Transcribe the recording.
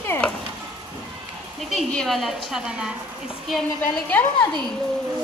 है, देखिए ये वाला अच्छा बना है। इसकी हमने पहले क्या बना दी?